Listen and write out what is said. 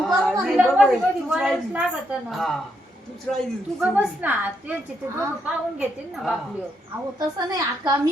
बरोबर आहे. बरोबर तिला मध्ये मध्ये आहे, तूच बोलायलाच राहिली. लागत ना. हा, तूच राहिली. तू गं बस ना, त्यांचे ते दोघं पाहून घेतील ना बापले. अहो, तसं नाही अक्का, मी.